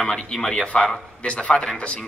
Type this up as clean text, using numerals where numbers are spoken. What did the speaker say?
I Maria Far des de fa 35.